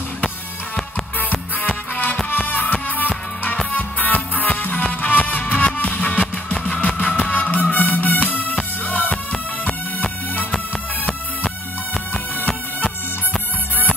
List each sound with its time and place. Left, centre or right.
1.3 s music: left